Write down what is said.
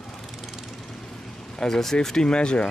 As a safety measure,